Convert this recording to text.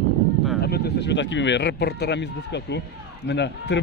Tak. A my tu jesteśmy takimi, mówię, reporterami z doskoku. My na